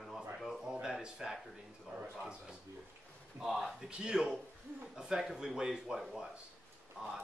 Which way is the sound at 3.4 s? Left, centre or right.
Centre.